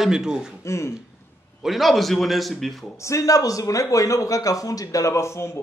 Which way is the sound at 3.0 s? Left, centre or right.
Left.